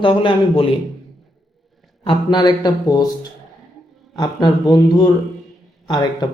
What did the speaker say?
তাহলে আমি বলি, আপনার একটা পোস্ট, আপনার বন্ধুর আর একটা।